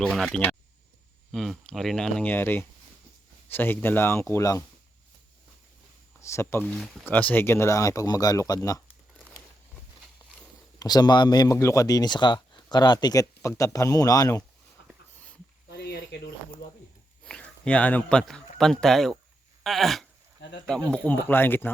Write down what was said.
Tulungan natin yan. Ari na ang nangyari. Sahig na lang ang kulang. Sa pag sahig na lang ay pag magalukad na. Masama may maglukad din sa karate kat pagtaphan muna ano. Ano nangyari kay Dulo sa bulwagan niya? Yan anong pantay. Ah, tambok-umbok lang yung gitna.